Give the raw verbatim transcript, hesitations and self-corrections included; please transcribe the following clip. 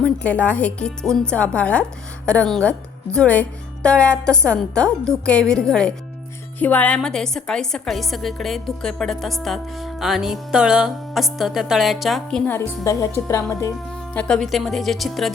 म्हटलेलं आहे की उंच आभाळात रंगत जुळे, तळ्यात संत धुके विरघळे. हिवाळ्यामध्ये सकाळी सकाळी सगळीकडे धुके पडत असतात आणि तळं असतं, त्या तळ्याच्या किनारीसुद्धा ह्या चित्रामध्ये, ह्या कवितेमध्ये जे चित्र.